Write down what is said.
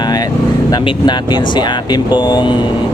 Na-meet natin si ating pong